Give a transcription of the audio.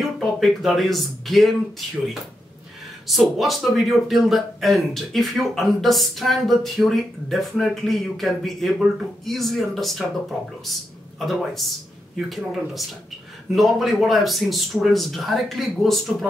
New topic, that is game theory. So watch the video till the end. If you understand the theory, definitely you can be able to easily understand the problems. Otherwise, you cannot understand. Normally what I have seen, students directly goes to